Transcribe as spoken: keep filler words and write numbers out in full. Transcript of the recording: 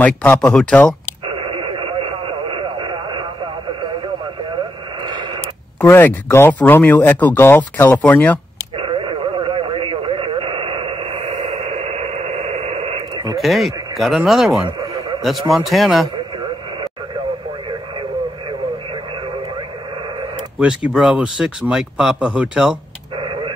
Mike Papa Hotel. Greg, Golf Romeo Echo Golf, California. Okay, got another one. That's Montana. Whiskey Bravo six, Mike Papa Hotel.